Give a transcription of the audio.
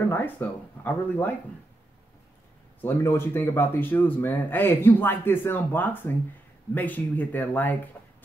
They're nice though. I really like them. So let me know what you think about these shoes, man. Hey, if you like this unboxing, make sure you hit that like.